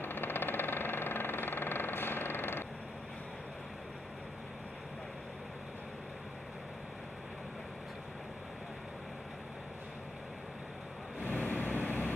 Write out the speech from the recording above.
(no speech)